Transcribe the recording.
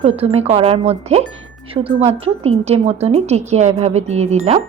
প্রথমে কড়ার মধ্যে শুধুমাত্র 3টে মতনই টিকিয়া এভাবে দিয়ে দিলাম।